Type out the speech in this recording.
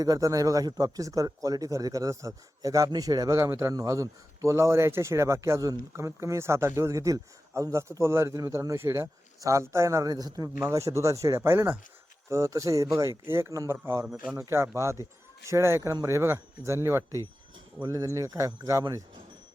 करताना हे बघा, अशी टॉपचीच क्वालिटी खरेदी करत असतात. या गाबणी शेळ्या बघा मित्रांनो, अजून तोलावर यायच्या शेळ्या बाकी, अजून कमीत कमी 7-8 दिवस घेतील, अजून जास्त तोलावर येतील मित्रांनो. शेळ्या चालता येणार नाही. जसं तुम्ही मगाशी दुधाच्या शेळ्या पाहिले ना, तर तसे हे बघा, एक एक नंबर पावर मित्रांनो, क्या बात आहे. शेळ्या एक नंबर. हे बघा, जनली वाटते, ओली जनली काय गाभण आहे.